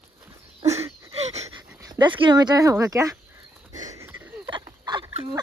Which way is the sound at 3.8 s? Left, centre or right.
Centre.